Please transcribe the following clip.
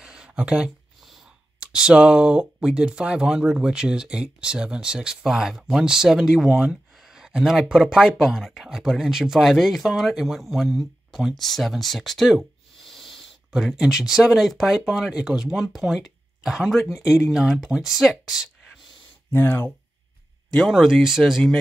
Okay. So we did 500, which is 8765, 171. And then I put a pipe on it. I put an inch and 5/8 on it. It went 1.762. Put an inch and 7/8 pipe on it. It goes 189.6. Now, the owner of these says he